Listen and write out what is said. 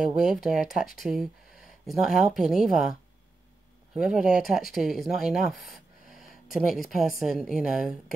With, they're attached to, is not helping either. Whoever they're attached to is not enough to make this person, you know,